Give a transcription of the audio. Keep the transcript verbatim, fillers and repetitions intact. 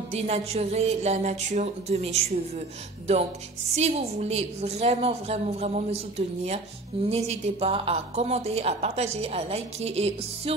Dénaturer la nature de mes cheveux. Donc, si vous voulez vraiment, vraiment, vraiment me soutenir, n'hésitez pas à commenter, à partager, à liker et surtout